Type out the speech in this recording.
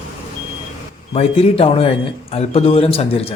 Vythiri town കഴിഞ്ഞ് അല്പദൂരം സഞ്ചരിച്ചാൽ